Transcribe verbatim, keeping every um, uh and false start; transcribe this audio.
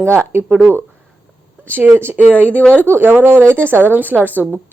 ఇప్పుడు ఇది వరకు ఎవరెవరైతే southern slots book.